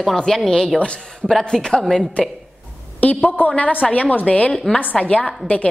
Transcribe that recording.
Conocían ni ellos, prácticamente. Y poco o nada sabíamos de él más allá de que